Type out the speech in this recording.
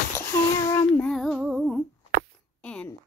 Caramel. And